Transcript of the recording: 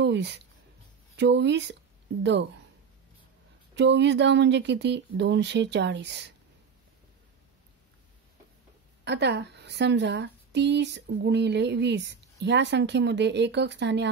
24, 24 the, 24 the म्हणजे किती? 240. आता समजा 30 गुणिले 20 ह्या संख्येमध्ये एकक स्थानी.